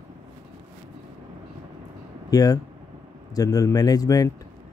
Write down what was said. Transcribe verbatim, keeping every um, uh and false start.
Here general management.